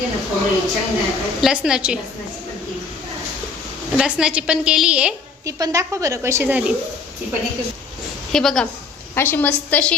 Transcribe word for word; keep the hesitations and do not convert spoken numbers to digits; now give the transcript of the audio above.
लसणाची लसणाची पण केली आहे, ती पण दाखवा बरं कशी झाली. ती पण एक. हे बघा, अशी मस्त अशी.